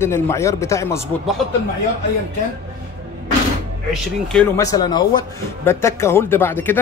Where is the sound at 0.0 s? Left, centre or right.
Centre.